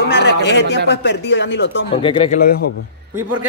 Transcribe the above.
Ese tiempo es perdido, ya ni lo tomo. ¿Por qué crees que lo dejó, pues? ¿Y por qué?